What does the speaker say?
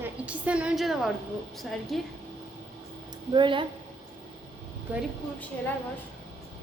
Yani 2 sene önce de vardı bu sergi. Böyle garip grup şeyler var.